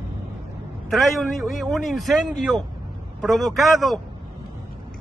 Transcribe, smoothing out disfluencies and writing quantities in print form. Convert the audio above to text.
Trae un incendio provocado.